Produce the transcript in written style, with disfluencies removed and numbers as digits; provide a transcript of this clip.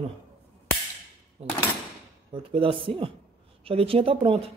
Corta um pedacinho, ó. A chavetinha tá pronta.